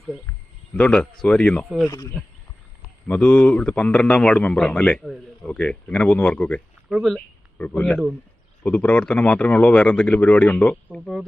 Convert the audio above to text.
എന്തുണ്ട്, സുഖമായിരിക്കുന്നോ? മധു ഇവിടുത്തെ 12-ാം വാർഡ് മെമ്പറാണ് അല്ലേ? ഓക്കെ, എങ്ങനെ പോകുന്നു വർക്കൊക്കെ? കുഴപ്പമില്ല. കുഴപ്പമില്ല. പൊതുപ്രവർത്തനം മാത്രമേ ഉള്ളൂ, വേറെ എന്തെങ്കിലും പരിപാടിയുണ്ടോ?